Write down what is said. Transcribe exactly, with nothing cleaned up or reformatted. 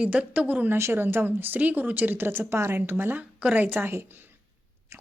दत्तगुरूंना शरण जाऊन श्री गुरुचरित्राचं पारायण तुम्हाला करायचं आहे.